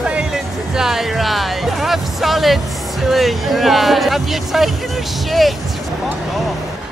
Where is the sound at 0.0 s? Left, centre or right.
Centre.